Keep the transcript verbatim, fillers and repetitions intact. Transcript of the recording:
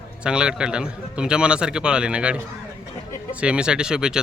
चांगला गट काढला ना? तुमच्या मनासारखी पळाली ना गाडी? सेमीसाठी शुभेच्छा.